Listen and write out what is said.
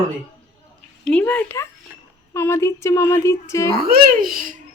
নিবা এটা? মামা দিচ্ছে, মামা দিচ্ছে।